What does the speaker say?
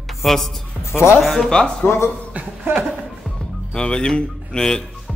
Fast. Fast? Fast? Ja, bei ihm, nee.